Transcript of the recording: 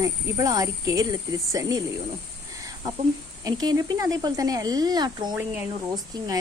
ഇവളാര് കേരളത്തിൽ സണ്ണി ലിയോണോ? അപ്പം എനിക്ക് അതിന് പിന്നെ അതേപോലെ തന്നെ എല്ലാ ട്രോളിങ് ആയാലും റോസ്റ്റിംഗ്.